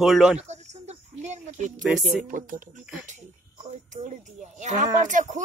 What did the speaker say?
Hold on. बेसी। तोड़ दिया यहाँ पर से।